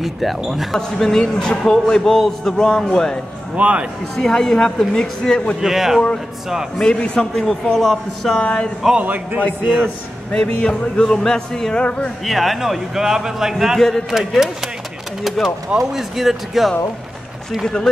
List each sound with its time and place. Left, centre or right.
0.0 s speech: centre
0.7 s a man's voice: centre
3.5 s a man's voice: right
4.2 s a man's voice: centre
5.6 s speech: centre
6.8 s a man's voice: centre
8.4 s speech: left
9.0 s a man's voice: right
10.3 s a man's voice: centre
12.3 s a man's voice: centre
13.7 s a man's voice: centre
14.1 s speech: centre